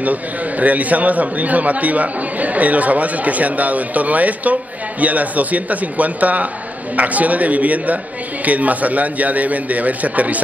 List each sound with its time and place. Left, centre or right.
0.0 s a man's voice: right